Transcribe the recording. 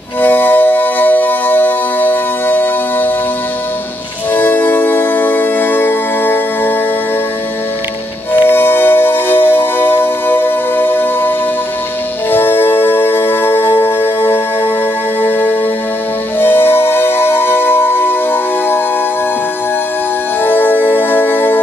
(no speech)